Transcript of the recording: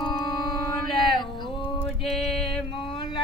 जे।